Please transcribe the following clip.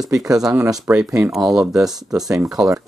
Because I'm going to spray paint all of this the same color.